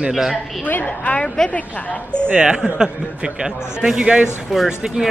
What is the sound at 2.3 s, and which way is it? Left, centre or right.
Speech, centre.